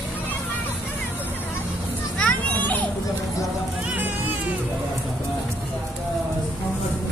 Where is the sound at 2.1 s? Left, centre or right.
Centre.